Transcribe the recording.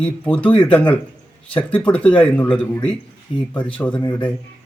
ഈ പൊതു ഇടങ്ങൾ ശക്തിപ്പെടുത്തുക എന്നുള്ളത് കൂടി ഈ പരിശോധനയുടെ.